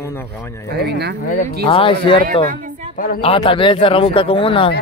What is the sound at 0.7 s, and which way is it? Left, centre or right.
Speech, right.